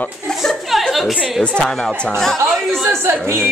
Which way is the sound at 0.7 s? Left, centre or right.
Centre.